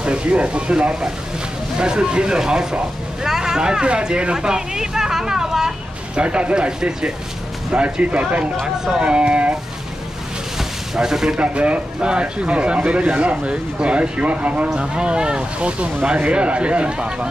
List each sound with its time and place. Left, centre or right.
0.0 s speech: right; by 5.8 s centre
6.1 s speech: right
10.6 s a sound: centre
11.3 s speech: right
14.7 s speech: right